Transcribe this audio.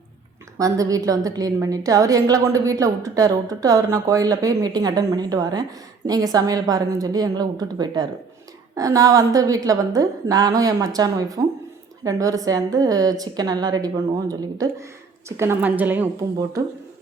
வந்து வீட்டில் வந்து க்ளீன் பண்ணிவிட்டு அவர் எங்களை கொண்டு வீட்டில் விட்டுட்டார். விட்டுட்டு அவர் நான் கோயிலில் போய் மீட்டிங் அட்டன் பண்ணிவிட்டு வரேன், நீங்கள் சமையல் பாருங்கன்னு சொல்லி எங்களை விட்டுட்டு போயிட்டார். நான் வந்து வீட்டில் வந்து நானும் என் மச்சான் ஒய்ஃபும் ரெண்டு பேரும் சேர்ந்து சிக்கன் எல்லாம் ரெடி பண்ணுவோம்னு சொல்லிக்கிட்டு சிக்கனை மஞ்சளையும் உப்பும் போட்டு.